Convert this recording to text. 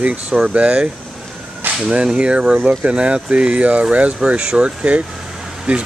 Pink sorbet. And then here we're looking at the raspberry shortcake. These